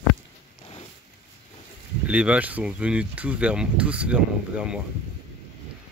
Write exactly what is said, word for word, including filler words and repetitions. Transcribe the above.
Les vaches sont venues tous vers, tous vers, vers moi.